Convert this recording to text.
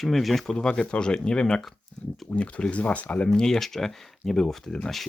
Musimy wziąć pod uwagę to, że nie wiem jak u niektórych z Was, ale mnie jeszcze nie było wtedy na